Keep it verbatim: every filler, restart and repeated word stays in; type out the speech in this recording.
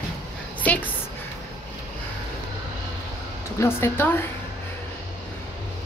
Six. To close the door.